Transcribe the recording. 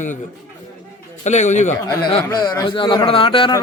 നിങ്ങൾക്ക് അല്ലേ കുഞ്ഞുക? നമ്മുടെ നാട്ടുകാരനോട്.